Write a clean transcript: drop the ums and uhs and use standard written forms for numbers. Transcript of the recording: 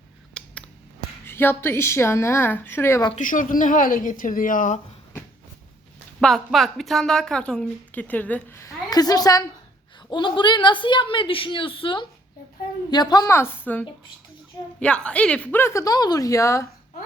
Yaptığı iş yani ha. Şuraya bak, tişörtü ne hale getirdi ya. Bak bak, bir tane daha karton getirdi. Kızım sen onu buraya nasıl yapmayı düşünüyorsun? Yaparım. Yapamazsın. Yapıştıracağım. Ya Elif bırak ne olur ya.